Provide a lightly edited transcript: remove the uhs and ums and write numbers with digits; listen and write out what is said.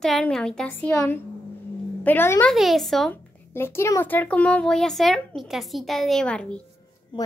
Mostrar mi habitación. Pero además de eso, les quiero mostrar cómo voy a hacer mi casita de Barbie. Bueno.